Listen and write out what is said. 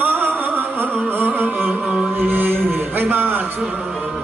ยให้มาช่ว